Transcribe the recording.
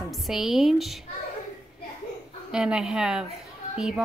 Some sage, and I have bee balm.